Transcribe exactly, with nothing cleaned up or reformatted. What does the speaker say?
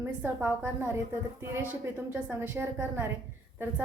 मिसळ पाव करणार आहे, तर ती रेसिपी तुमच्या संग शेअर करणार आहे. तर.